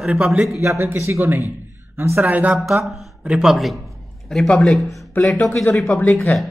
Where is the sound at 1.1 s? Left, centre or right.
Right.